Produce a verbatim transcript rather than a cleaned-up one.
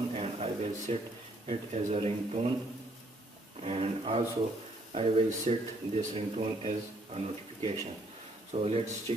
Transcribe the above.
And I will set it as a ringtone, and also I will set this ringtone as a notification. So let's check.